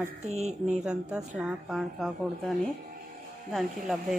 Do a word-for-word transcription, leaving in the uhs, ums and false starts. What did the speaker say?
మట్టి నీరంతా స్లాబ్ పాడు కాకూడదని దానికి లబ్బ.